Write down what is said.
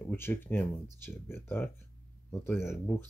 Uciekniemy od Ciebie, tak? No to jak Bóg